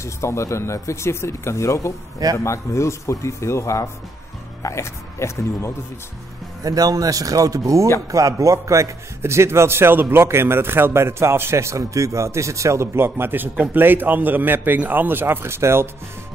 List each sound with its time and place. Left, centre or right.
0.0 s speech: left
6.6 s a man's voice: right